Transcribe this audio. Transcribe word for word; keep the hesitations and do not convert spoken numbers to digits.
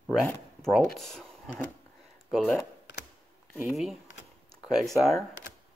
Rat, Ralts, Golett, Eevee, Quagsire.